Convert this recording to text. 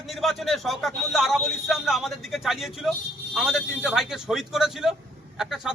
নির্বাচনে শওকত মোল্লা, আরাবুল ইসলামরা আমাদের দিকে চালিয়েছিল, আমাদের তিনটে ভাইকে শহীদ করেছিল। একটা।